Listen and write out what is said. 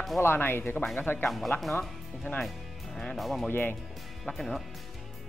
Của loa này thì các bạn có thể cầm và lắc nó như thế này, đổi qua màu vàng, lắc cái nữa.